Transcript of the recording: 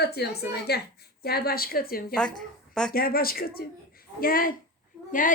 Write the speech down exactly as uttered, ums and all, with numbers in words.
Atıyorum sana gel. Gel başka atıyorum gel. Bak bak. Gel başka atıyorum. Gel. Gel.